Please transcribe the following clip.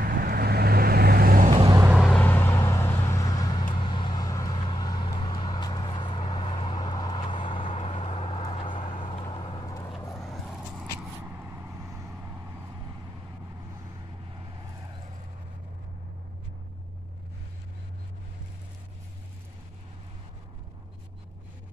(no speech)